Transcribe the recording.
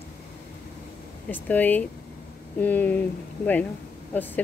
Estoy, bueno, os